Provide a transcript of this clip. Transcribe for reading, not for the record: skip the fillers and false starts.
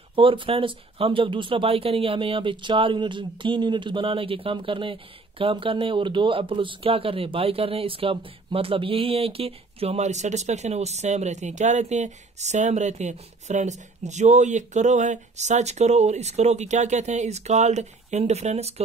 और फ्रेंड्स हम जब दूसरा बाई करेंगे हमें यहाँ पे 4 यूनिट 3 यूनिट बनाने के काम करने और 2 एप्पल्स क्या कर रहे हैं, बाई कर रहे हैं। इसका मतलब यही है कि जो हमारी सेटिस्फेक्शन है वो सेम रहती है। क्या रहते हैं, सेम रहते हैं। फ्रेंड्स जो ये करो है सच करो, और इस करो की क्या कहते हैं, is called indifference.